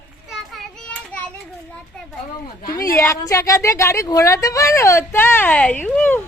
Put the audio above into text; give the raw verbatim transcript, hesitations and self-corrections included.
চাকা দিয়ে গাড়ি ঘোরাতে পারি। তুমি এক চাকা দিয়ে গাড়ি ঘোরাতে পারো, তাই? উহ।